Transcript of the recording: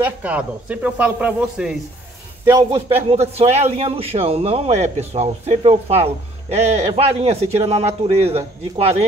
Cercado, ó. Sempre eu falo para vocês. Tem algumas perguntas que só é a linha no chão. Não é, pessoal. Sempre eu falo. É varinha, você tira na natureza. De 40.